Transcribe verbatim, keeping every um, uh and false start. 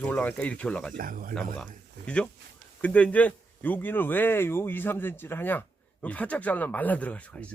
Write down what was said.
올라가니까 이렇게 올라가죠. 나무가. 그죠? 근데 이제 여기는 왜 요 이, 삼 센티미터를 하냐? 요 바짝 잘라면 말라 들어갈 수가 있어요.